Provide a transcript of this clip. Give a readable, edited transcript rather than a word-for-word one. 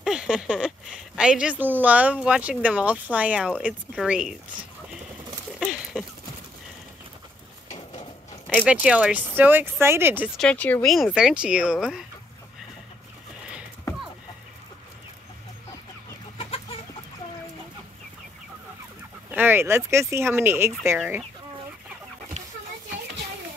I just love watching them all fly out. It's great. I bet y'all are so excited to stretch your wings, aren't you? All right, let's go see how many eggs there are.